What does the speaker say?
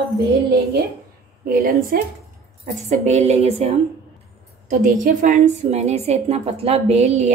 Bell लेंगे बेलन से, अच्छे से बेल लेंगे इसे हम। तो देखिए फ्रेंड्स, मैंने इसे इतना पतला बेल लिया।